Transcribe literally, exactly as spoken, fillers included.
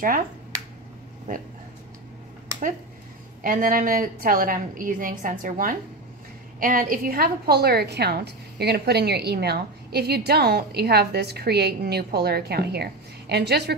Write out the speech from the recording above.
Drop, clip, clip, and then I'm gonna tell it I'm using sensor one. And if you have a Polar account, you're gonna put in your email. If you don't, you have this create new Polar account here. And just